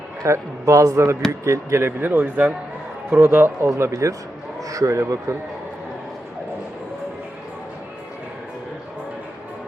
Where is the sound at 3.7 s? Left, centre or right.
Right.